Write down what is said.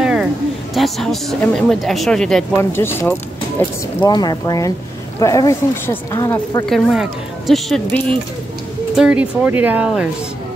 That's how, I mean, I showed you that one dish soap. It's Walmart brand. But everything's just out of freaking whack. This should be $30, $40.